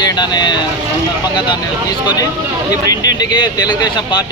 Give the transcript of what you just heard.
అనే సందర్భంగా దాన్ని తీసుకొని ఇప్పుడు ఇంటింటికి తెలుగుదేశం పార్టీ.